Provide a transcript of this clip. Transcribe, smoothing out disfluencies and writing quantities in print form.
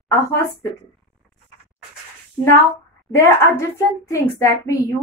a hospital. Now, there are different things that we use.